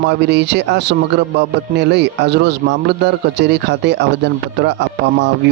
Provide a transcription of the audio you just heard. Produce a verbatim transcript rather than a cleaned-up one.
આવી રહી છે. આ સમગ્ર બાબતને લઈ આજરોજ મામલતદાર કચેરી ખાતે આવેદનપત્ર આપવામાં આવ્યું.